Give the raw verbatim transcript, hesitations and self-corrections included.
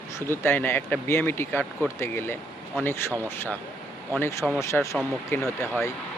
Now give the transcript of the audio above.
শুধু তাই না, একটা বিএমইটি কার্ড করতে গেলে অনেক সমস্যা, অনেক সমস্যার সম্মুখীন হতে হয়।